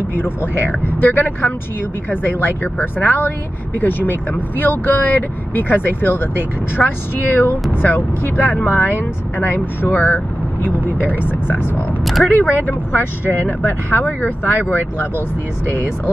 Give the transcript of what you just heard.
Beautiful hair. They're gonna come to you because they like your personality, because you make them feel good, because they feel that they can trust you. So keep that in mind, and I'm sure you will be very successful. Pretty random question, but how are your thyroid levels these days?